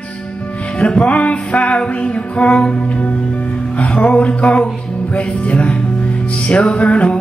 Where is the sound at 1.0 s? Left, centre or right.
Left.